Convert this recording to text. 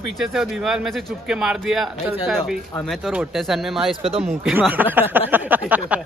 पीछे से वो दीवार में से छुप के मार दिया, चलता है अभी। हमें तो रोटेशन में मार, इस पे तो मुंह के मार।